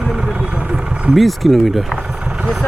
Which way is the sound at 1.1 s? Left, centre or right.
Centre.